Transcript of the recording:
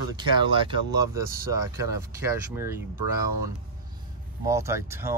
For the Cadillac, I love this kind of cashmere brown multi-tone.